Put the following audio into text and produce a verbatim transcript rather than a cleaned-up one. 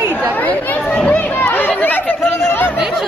Put it in the bucket. Put it in the bucket.